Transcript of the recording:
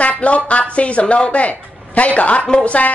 ត្វលោកអត់ស៊ីសំណូកទេ ហើយក៏អត់មុសា។